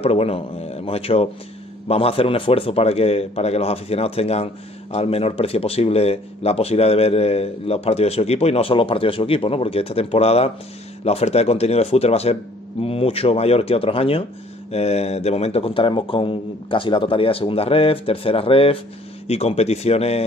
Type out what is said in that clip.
Pero bueno, vamos a hacer un esfuerzo para que los aficionados tengan al menor precio posible la posibilidad de ver los partidos de su equipo, y no solo los partidos de su equipo, ¿no? Porque esta temporada la oferta de contenido de Footters va a ser mucho mayor que otros años. De momento contaremos con casi la totalidad de segunda ref, tercera ref y competiciones.